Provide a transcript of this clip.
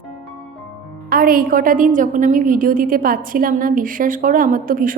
আর এই কটা দিন যখন আমি ভিডিও দিতে পারছিলাম না, বিশ্বাস করো আমার তো ভীষণ।